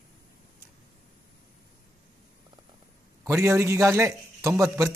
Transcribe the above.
ಕೊಡುಗೆ ಅವರಿಗೆ ಈಗಾಗಲೇ 90 ಬರ್ತಿ.